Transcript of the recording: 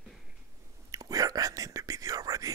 We are ending the video already.